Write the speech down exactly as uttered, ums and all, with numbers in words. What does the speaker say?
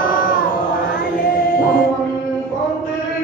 وهو من فوق.